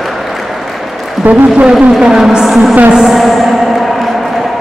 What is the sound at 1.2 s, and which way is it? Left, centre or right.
Speech, right.